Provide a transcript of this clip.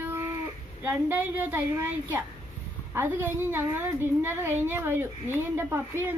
2000 രൂപ തരുമായിരിക്കാം. അത് കഴിഞ്ഞ് ഞങ്ങൾ ഡിന്നർ കഴിഞ്ഞേ വരൂ. നീ എന്റെ പപ്പിയെ.